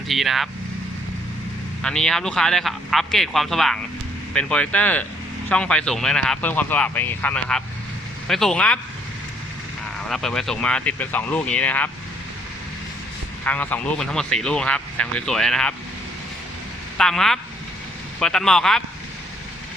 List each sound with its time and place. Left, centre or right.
0.1 s speech: centre
1.8 s speech: centre
10.1 s speech: centre
13.4 s speech: centre
17.0 s speech: centre